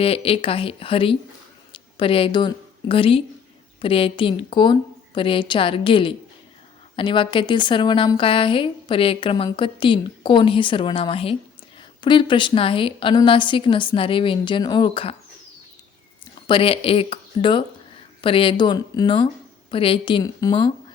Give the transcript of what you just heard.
पर्याय 1 आहे हरी, पर्याय 2 घरी, पर्याय 3 कोण, पर्याय 4 गेले. आणि वाक्यातील सर्वनाम काय आहे? पर्याय क्रमांक 3 कोण हे सर्वनाम आहे. पुढील प्रश्न आहे, अनुनासिक नसणारे व्यंजन ओळखा. पर्याय 1 ड, पर्याय 2 न, पर्याय 3 म.